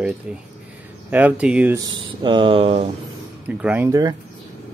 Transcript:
Dirty. I have to use a grinder.